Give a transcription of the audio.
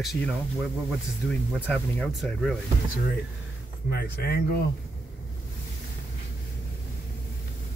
Actually, you know, what's it's doing, what's happening outside, really. That's right. Nice angle.